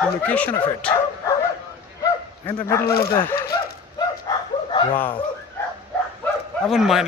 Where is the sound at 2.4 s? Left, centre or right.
Centre.